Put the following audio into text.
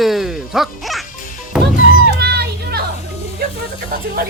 시작! 이겨라, 이겨라. 이겼으면 좋겠다, 제발.